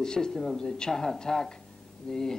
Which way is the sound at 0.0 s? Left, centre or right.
Centre.